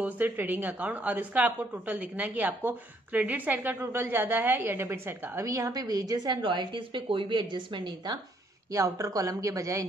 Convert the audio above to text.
Close the trading account. और इसका आपको टोटल दिखना है कि आपको क्रेडिट साइड का टोटल ज्यादा है या डेबिट साइड का। अभी यहाँ पे wages and royalties पे कोई भी एडजस्टमेंट नहीं था, या आउटर कॉलम के बजाय।